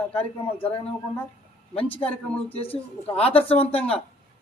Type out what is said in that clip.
కార్యక్రమాలు జరగనివ్వకుండా మంచి కార్యక్రమాలు చేసి ఒక ఆదర్శవంతంగా.